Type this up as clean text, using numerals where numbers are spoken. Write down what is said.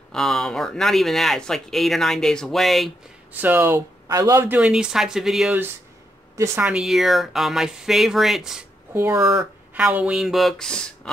Or not even that. It's like 8 or 9 days away. So I love doing these types of videos this time of year. My favorite horror Halloween books.